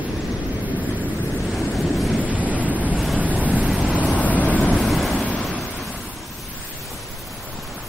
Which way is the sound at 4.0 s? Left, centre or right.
Left.